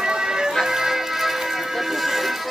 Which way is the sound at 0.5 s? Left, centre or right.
Centre.